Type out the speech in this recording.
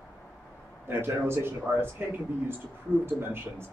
And a generalization of RSK can be used to prove dimensions